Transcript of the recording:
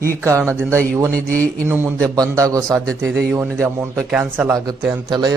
ಈ ಕಾರಣದಿಂದ ಯುವ ನಿಧಿ ಇನ್ನು ಮುಂದೆ ಬಂದಾಗೋ ಸಾಧ್ಯತೆ ಇದೆ, ಯುವ ನಿಧಿ ಅಮೌಂಟ್ ಕ್ಯಾನ್ಸಲ್ ಆಗುತ್ತೆ ಅಂತೆಲ್ಲ.